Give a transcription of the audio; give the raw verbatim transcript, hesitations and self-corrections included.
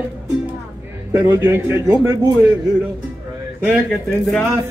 Pero el día en que yo me muera, sé que tendrás.